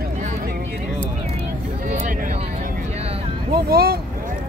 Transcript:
Whoa, whoa.